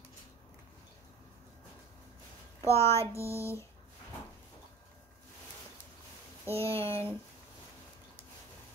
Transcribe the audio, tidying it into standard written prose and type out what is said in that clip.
Body in.